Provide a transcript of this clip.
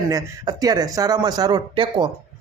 અત્યારે સારામાં સારો ટેકો.